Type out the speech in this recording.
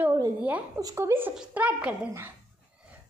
हो गया, उसको भी सब्सक्राइब कर देना।